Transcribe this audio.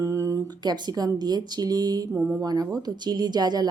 Capsicum দিয়ে chilli momo বানাবো। তো চিলি যা যা।